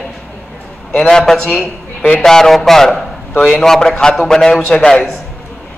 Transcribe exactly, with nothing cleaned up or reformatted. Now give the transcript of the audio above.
એના પછી પેટા રોકડ, તો એનું આપણે ખાતું બનાવ્યું છે ગાઈઝ.